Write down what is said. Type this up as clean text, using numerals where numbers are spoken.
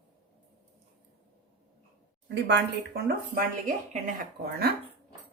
ನೋಡಿ, ಬಾಣಲಿ ಇಟ್ಕೊಂಡು ಬಾಣಲಿಗೆ ಎಣ್ಣೆ ಹಾಕೋಣ.